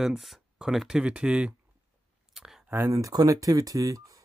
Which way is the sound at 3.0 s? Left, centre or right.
Right.